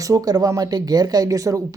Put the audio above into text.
નશો કરવા માટે ગેરકાયદેસર.